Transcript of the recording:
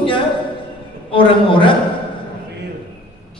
Orang-orang.